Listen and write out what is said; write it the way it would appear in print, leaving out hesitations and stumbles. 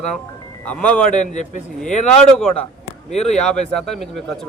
అమ్మఒడి అని చెప్పేసి ఏనాడు కూడా మీరు 50% మించి మీరు ఖర్చు.